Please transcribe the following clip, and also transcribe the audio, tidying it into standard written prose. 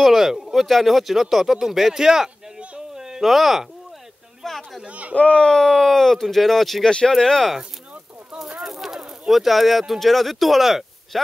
Lawm, ua cas nws ho tseem no tom tau tus npev thiab no? Tus ntses no tsis nkag siab li. Ua cas tus ntses no twb tuag lawm.